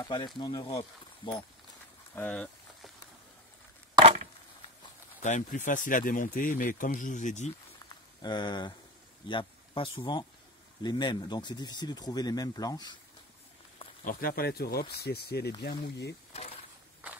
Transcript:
La palette non Europe, bon, quand même plus facile à démonter, mais comme je vous ai dit, il n'y a pas souvent les mêmes, donc c'est difficile de trouver les mêmes planches. Alors que la palette Europe, si elle est bien mouillée,